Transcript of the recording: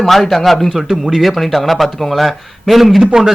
மாறிட்டாங்க அப்படின்னு சொல்லிட்டு முடிவே பண்ணிட்டாங்கன்னா பாத்துக்கோங்களேன். மேலும் இது போன்ற